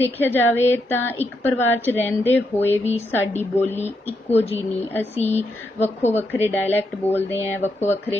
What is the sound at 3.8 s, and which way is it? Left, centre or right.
Speech, left.